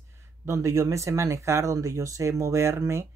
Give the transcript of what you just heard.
donde yo me sé manejar, donde yo sé moverme.